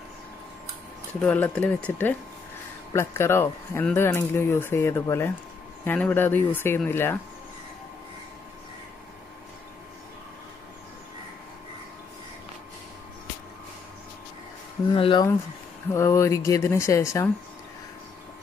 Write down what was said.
ചുടുവെള്ളത്തിൽ വെച്ചിട്ട് പ്ലക്കറോ എന്ത് വേണമെങ്കിലും യൂസ് ചെയ്തതുപോലെ. ഞാനിവിടെ അത് യൂസ് ചെയ്യുന്നില്ല. നല്ലോണം ഉരുകിയതിന് ശേഷം.